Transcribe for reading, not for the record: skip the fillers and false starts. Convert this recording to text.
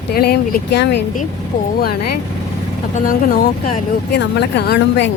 കുട്ടികളെയും വിളിക്കാൻ വേണ്ടി പോവുകയാണേ. അപ്പം നമുക്ക് നോക്കാം ലൂപ്പി നമ്മളെ കാണുമ്പോൾ.